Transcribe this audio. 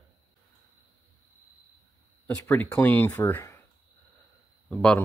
That's pretty clean for the bottom